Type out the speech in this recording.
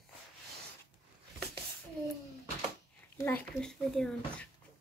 Like this video and.